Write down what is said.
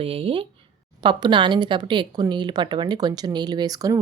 పప్పు నానింది కాబట్టి ఎక్కువ నీళ్ళు పట్టవండి, కొంచెం నీళ్ళు వేసుకొని.